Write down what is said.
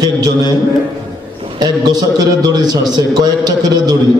একজনে এক গোছা করে দড়ি ছাড়ছে, কয়েকটা করে দড়ি।